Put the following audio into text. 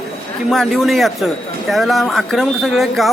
की मांडीहून यायचं. त्यावेळेला आक्रमक सगळे गाव.